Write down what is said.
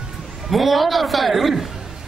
Mumwe wakafa here uri?